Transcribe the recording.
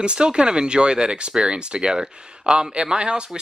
Can still kind of enjoy that experience together. At my house, we